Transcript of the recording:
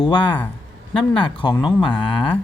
ว่าน้ำหนักของน้องหมา